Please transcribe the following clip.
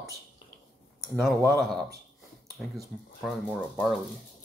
Not a lot of hops. I think it's probably more of barley.